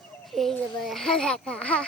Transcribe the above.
সেই দেখা।